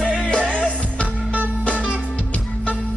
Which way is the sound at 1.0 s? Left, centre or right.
Right.